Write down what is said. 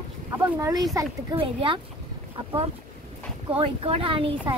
അപ്പൊ നിങ്ങൾ ഈ സ്ഥലത്തേക്ക് വരിക. അപ്പം കോഴിക്കോടാണ് ഈ.